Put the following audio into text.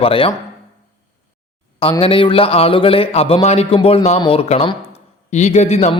പറയാം. അങ്ങനെയുള്ള ആളുകളെ അപമാനിക്കുമ്പോൾ നാം ഓർക്കണം, ഈ ഗതി.